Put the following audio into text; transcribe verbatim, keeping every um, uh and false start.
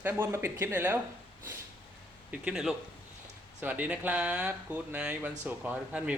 แต้มบุญมาปิดคลิปหน่อยแล้ว ปิดคลิปหน่อยลูก สวัสดีนะครับ Good night วันศุกร์ขอให้ทุกท่านมี